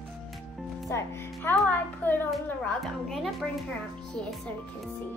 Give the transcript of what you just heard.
So how I put on the rug, I'm going to bring her up here so we can see.